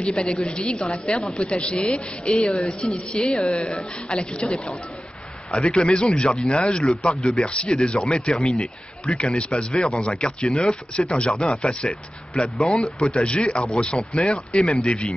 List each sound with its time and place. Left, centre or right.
0.1 s a woman's voice: centre
6.5 s a woman's voice: centre